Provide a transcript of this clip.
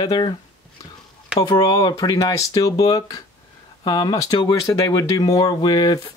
Leather. Overall, a pretty nice steelbook. I still wish that they would do more with